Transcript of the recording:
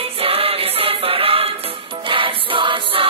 Turn yourself around. That's what.